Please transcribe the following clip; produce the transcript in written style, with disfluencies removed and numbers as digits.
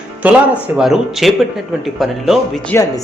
తులారాశి వారు చేపట్టినటువంటి పనుల్లో విజయాన్ని